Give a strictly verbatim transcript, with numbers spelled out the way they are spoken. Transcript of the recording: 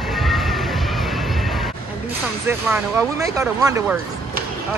And do some zip lining. Well, we may go to WonderWorks.